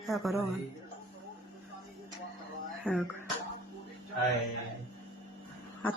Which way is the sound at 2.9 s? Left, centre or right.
Centre.